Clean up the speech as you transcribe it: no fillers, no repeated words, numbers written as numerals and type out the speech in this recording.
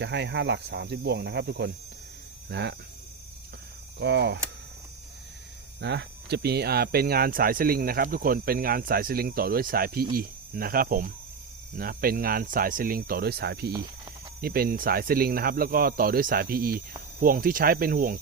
จะให้ 5 หลัก 30 บ่วงนะครับทุกคน นะฮะ ก็ นะจะมีเป็นงานสายสลิงนะครับ ทุกคนเป็นงานสายสลิงต่อด้วยสาย PE นะครับผม นะเป็นงานสายสลิงต่อด้วยสาย PE นี่เป็นสายสลิงนะครับ แล้วก็ต่อด้วยสาย PE ห่วงที่ใช้เป็นห่วง